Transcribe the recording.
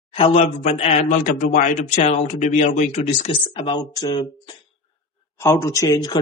Hello everyone and welcome to my YouTube channel. Today we are going to discuss about how to change